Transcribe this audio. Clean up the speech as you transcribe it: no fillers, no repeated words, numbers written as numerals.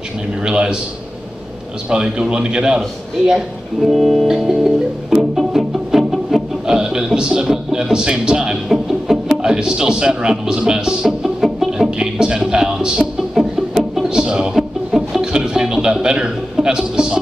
Which made me realize that was probably a good one to get out of. Yeah. But at the same time, I still sat around and was a mess and gained 10 pounds. So I could have handled that better. That's what this song